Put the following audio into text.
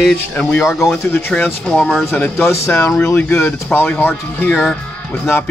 And we are going through the transformers, and it does sound really good. It's probably hard to hear with not